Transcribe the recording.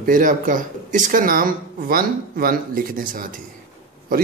Pair है आपका, इसका नाम 1 1 लिख दें साथ ही। और।